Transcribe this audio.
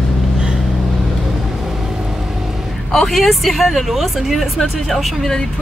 Auch hier ist die Hölle los und hier ist natürlich auch schon wieder die